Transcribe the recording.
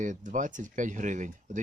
25 гривень.